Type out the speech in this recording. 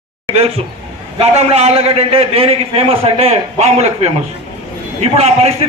తెలుసు, గతంలో ఆళ్లగడ్డ అంటే దేనికి ఫేమస్ అంటే బాంబులకు ఫేమస్. ఇప్పుడు ఆ పరిస్థితి.